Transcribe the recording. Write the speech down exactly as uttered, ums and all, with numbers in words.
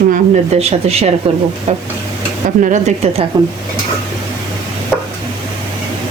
আপনাদের সাথে শেয়ার করব, আপনারা দেখতে থাকুন।